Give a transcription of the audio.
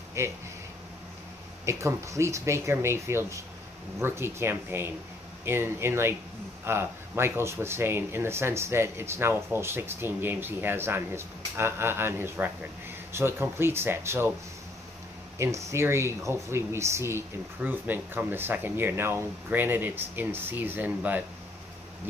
It completes Baker Mayfield's rookie campaign in like Michaels was saying, in the sense that it's now a full 16 games he has on his record. So it completes that. So in theory, hopefully we see improvement come the second year. Now, granted, it's in season, but